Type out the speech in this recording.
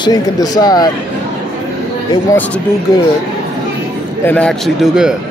Machine can decide it wants to do good and actually do good.